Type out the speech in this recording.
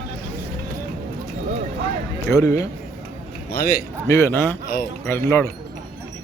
ఎవరివి? మావే. మీవేనా? గాడిలోడు.